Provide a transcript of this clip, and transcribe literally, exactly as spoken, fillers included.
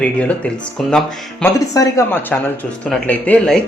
వీడియోలో తెలుసుకుందాం. మొదటిసారిగా మా ఛానల్ చూస్తున్నట్లయితే లైక్.